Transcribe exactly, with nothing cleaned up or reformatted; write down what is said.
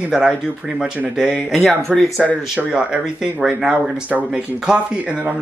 That I do pretty much in a day. And yeah, I'm pretty excited to show y'all everything. Right now, we're gonna start with making coffee, and then I'm